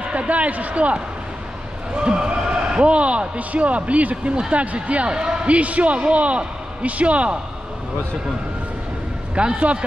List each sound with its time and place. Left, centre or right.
0.0 s speech: right
2.0 s speech: right
9.3 s a man's voice: right